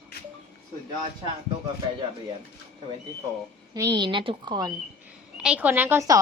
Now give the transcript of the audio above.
สุดยอดช่างตู้กาแฟหยอดเหรียญ24 นี่นะทุกคน ไอคนนั้นก็สอน